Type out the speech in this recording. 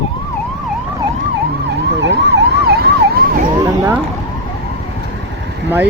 நண்பர்கள், இந்த இடம்தான்.